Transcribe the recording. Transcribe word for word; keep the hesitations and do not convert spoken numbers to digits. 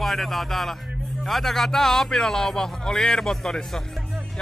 Painetaan täällä. Ja ajatelkaa, tää apinalauma oli Edmontonissa.